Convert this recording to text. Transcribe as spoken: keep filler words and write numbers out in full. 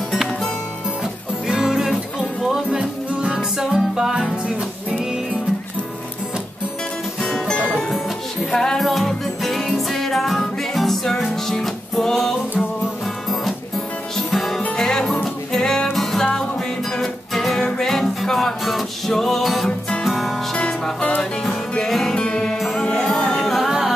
A beautiful woman who looks so fine to me. She had all the things that I've been searching for. She had hair, hair, a flower in her hair and cargo shorts. She's my honey baby.